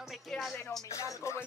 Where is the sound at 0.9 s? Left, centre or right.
Left.